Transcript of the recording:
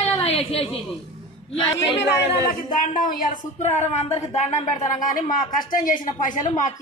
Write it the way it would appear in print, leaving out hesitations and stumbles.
చేసేది. దండం ఇవాళ శుక్రవారం అందరికి దండం పెడతాం కానీ మా కష్టం చేసిన పైసలు మాకు.